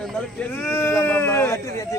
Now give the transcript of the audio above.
இருந்தாலும் பேசி மாமா.